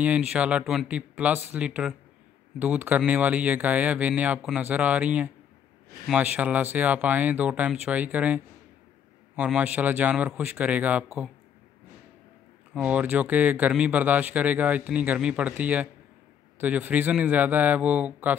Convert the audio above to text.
इंशाल्लाह 20+ लीटर दूध करने वाली ये गाय है। वेनें आपको नज़र आ रही हैं माशाल्लाह से। आप आएँ, दो टाइम चुआई करें और माशाल्लाह जानवर खुश करेगा आपको, और जो कि गर्मी बर्दाश्त करेगा। इतनी गर्मी पड़ती है तो जो फ्रीज़न ज़्यादा है वो काफ़ी।